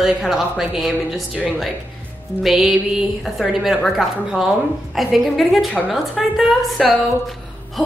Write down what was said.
Really kind of off my game and just doing like maybe a 30-minute workout from home. I think I'm getting a treadmill tonight though, so.